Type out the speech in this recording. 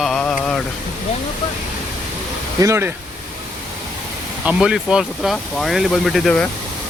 ಇಲ್ಲಿ ನೋಡಿ, ಅಂಬೋಲಿ ಫಾಲ್ಸ್ ಹತ್ರ ಫೈನಲಿ ಬಂದ್ಬಿಟ್ಟಿದ್ದೇವೆ.